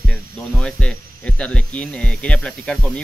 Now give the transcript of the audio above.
Donó este arlequín, quería platicar conmigo.